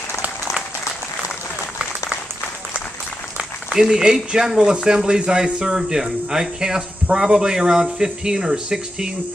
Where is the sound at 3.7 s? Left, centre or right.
Centre.